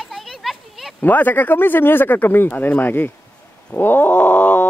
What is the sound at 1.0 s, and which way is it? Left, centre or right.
Speech, left.